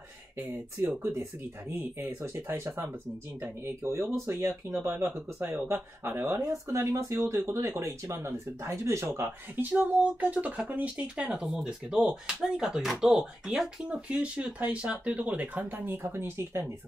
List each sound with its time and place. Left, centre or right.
1.7 s speech: right
9.6 s speech: right